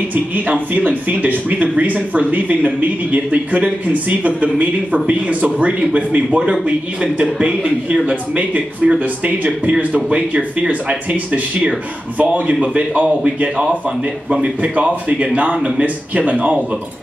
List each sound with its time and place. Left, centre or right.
0.1 s a man's voice: right